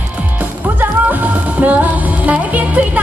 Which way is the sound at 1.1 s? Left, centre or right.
Right.